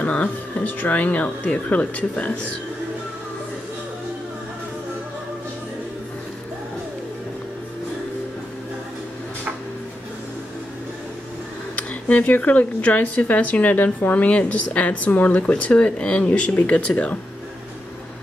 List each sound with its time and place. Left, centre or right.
0.0 s speech: left
11.7 s speech: left